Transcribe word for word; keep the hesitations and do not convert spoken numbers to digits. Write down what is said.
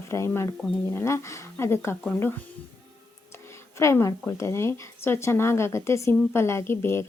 Fry ಮಾಡ್ಕೊಂಡಿದ್ದೀನಲ್ಲ, ಅದಕ್ಕೆ ಹಾಕ್ಕೊಂಡು fry ಮಾಡ್ಕೊಳ್ತಾಯಿದ್ದೀನಿ. So ಚೆನ್ನಾಗಾಗುತ್ತೆ, ಸಿಂಪಲ್ಲಾಗಿ ಬೇಗ.